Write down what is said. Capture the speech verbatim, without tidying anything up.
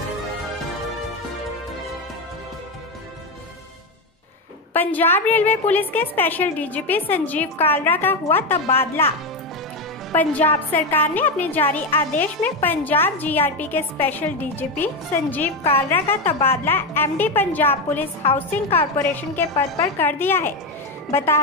Punjab railway police के special D G P Sanjeev Kalra का हुआ तबादला। पंजाब सरकार ने अपने जारी आदेश में पंजाब जीआरपी के special DGP Sanjeev Kalra का तबादला MD Punjab police housing corporation के पद पर कर दिया है। बता।